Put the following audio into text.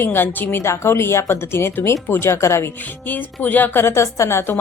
लिंगांची मी दाखवली, या पद्धतीने तुम्ही पूजा करावी. ही पूजा करत असताना तुम्हाला.